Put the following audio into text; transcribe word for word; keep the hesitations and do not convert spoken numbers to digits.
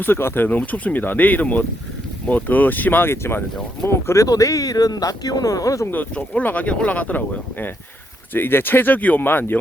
없을 것 같아요. 너무 춥습니다. 내일은 뭐 뭐 더 심하겠지만요. 뭐 그래도 내일은 낮 기온은 어느 정도 좀 올라가긴 올라가더라고요. 예. 이제 최저 기온만.